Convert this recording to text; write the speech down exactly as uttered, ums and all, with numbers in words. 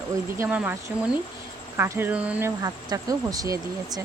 ওইদিকে আমার মাসিমণি কাঠের উনুনে ভাতটাকেও বসিয়ে দিয়েছে।